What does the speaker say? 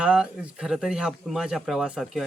खरं तर ह्या माझ्या प्रवासात किंवा.